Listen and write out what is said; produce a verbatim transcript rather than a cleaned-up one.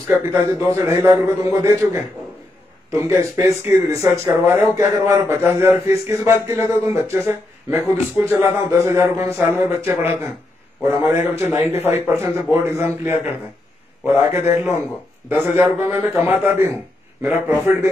उसका पिताजी दो से ढाई लाख रुपए तुमको दे चुके हैं। तुम क्या स्पेस की रिसर्च करवा रहे हो, क्या करवा रहे हो? पचास हजार फीस किस बात की लेते हो तुम बच्चे से? मैं खुद स्कूल चलाता हूँ, दस हजार रुपए में साल में बच्चे पढ़ाते हैं और हमारे यहाँ के बच्चे ninety five percent से board exam clear करते हैं। और आके देख लो उनको, दस हजार रुपए में मैं कमाता भी हूँ, मेरा प्रॉफिट भी।